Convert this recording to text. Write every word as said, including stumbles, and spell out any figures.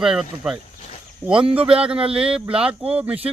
ಐವತ್ತು ರೂಪಾಯಿ ಒಂದು ಬ್ಯಾಗ್ನಲ್ಲಿ ಬ್ಲ್ಯಾಕು ಮಿಷಿನ್.